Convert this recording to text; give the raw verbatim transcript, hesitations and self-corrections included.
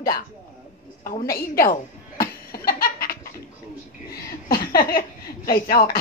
Da. Ako na idaw. Kay so.